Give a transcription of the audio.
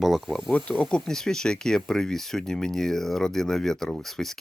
Балаклаву. От окопні свічі, які я привіз сьогодні, мені родина Вєтрових з.